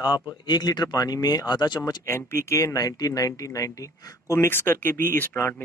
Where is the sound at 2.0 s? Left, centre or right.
Left.